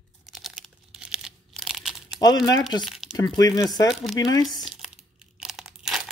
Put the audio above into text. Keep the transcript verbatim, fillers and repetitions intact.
Other than that, just completing this set would be nice.